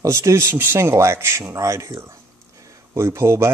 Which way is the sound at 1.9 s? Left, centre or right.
Right.